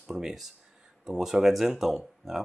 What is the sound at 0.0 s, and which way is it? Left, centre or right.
Speech, centre.